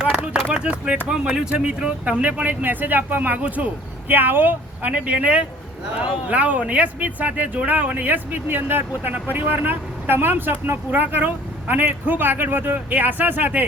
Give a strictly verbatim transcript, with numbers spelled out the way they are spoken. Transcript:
તો આટલું જબરજસ્ત પ્લેટફોર્મ મળ્યું છે મિત્રો, તમને પણ એક મેસેજ આપવા માંગુ છું કે આવો અને બેને લાવો અને યશબીજ સાથે જોડાઓ અને યશબીજની અંદર પોતાના પરિવારના તમામ સપના પૂરા કરો અને ખૂબ આગળ વધો એ આશા સાથે.